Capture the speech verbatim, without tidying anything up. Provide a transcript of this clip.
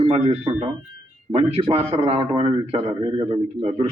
సినిమాలు చేస్తుంటాం. మంచి పాత్ర రావటం అనేది చాలా రేరుగా తగులుతుంది. అదృష్టం.